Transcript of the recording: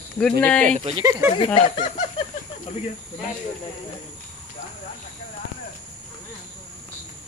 Good night. Project. අපි ගියා. Good night.